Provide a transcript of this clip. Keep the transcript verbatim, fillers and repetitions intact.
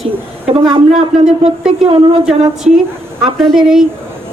এবং আমরা আপনাদের প্রত্যেককে অনুরোধ জানাচ্ছি, আপনাদের এই।